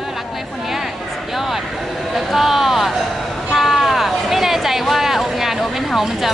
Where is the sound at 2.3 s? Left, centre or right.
Centre.